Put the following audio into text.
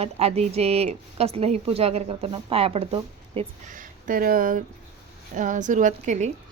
आधी जे कसलंही पूजा वगैरे करतो ना, पाया पडतो तेच. तर सुरुवात केली.